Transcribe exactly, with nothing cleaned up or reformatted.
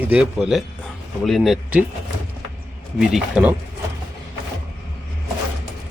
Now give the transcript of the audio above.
ഇതേപോലെ നമ്മൾ ഈ നെറ്റ് വിരിക്കണം.